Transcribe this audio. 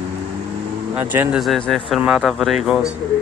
La gente si è fermata a vedere cose.